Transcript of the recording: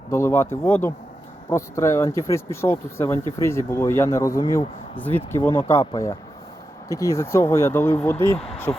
Доливати воду. Просто антифриз пішов, тут все в антифризі було, і я не розумів, звідки воно капає. Тільки із-за цього я долив води, щоб